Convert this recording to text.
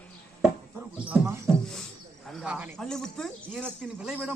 உத்தரவு கொடுக்கலாமா? அல்லிமுத்து வீரத்தின் விளைவிடம்.